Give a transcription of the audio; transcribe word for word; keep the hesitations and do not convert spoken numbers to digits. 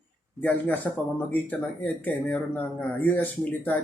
Dahil nga sa pamamagitan ng EDCA, eh, meron ng uh, U S military.